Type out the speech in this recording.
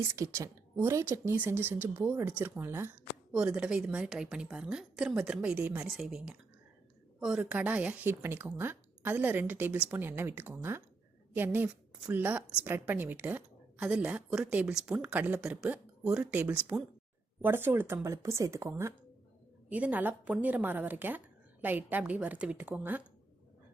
Kitchen. ஒரே சட்னியை செஞ்சு செஞ்சு போர் அடிச்சிருக்கோம்ல, ஒரு தடவை இது மாதிரி ட்ரை பண்ணி பாருங்கள். திரும்ப திரும்ப இதே மாதிரி செய்வீங்க. ஒரு கடாயை ஹீட் பண்ணிக்கோங்க. அதில் 2 டேபிள் ஸ்பூன் எண்ணெய் விட்டுக்கோங்க. எண்ணெயை ஃபுல்லாக ஸ்ப்ரெட் பண்ணி விட்டு அதில் 1 டேபிள் ஸ்பூன் கடலைப்பருப்பு, 1 டேபிள் ஸ்பூன் உடச்ச உளுத்தம்பருப்பு சேர்த்துக்கோங்க. இது நல்லா பொன்னிறம் மாற வரைக்கும் லைட்டாக அப்படியே வறுத்து விட்டுக்கோங்க.